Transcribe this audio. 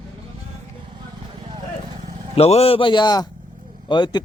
नव भैया. अय, ते.